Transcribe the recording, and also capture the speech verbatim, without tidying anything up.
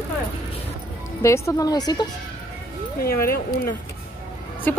¿De estos no necesitas? Me llevaré una. Sí.